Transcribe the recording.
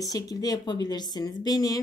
Şekilde yapabilirsiniz. Benim